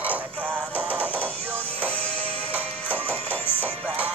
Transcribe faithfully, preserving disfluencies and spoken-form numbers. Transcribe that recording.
泣かないように食いしば。